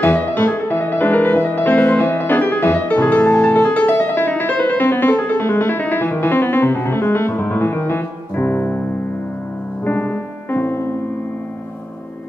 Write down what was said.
(no speech)